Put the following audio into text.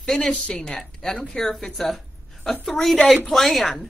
Finishing it. I don't care if it's a 3-day plan.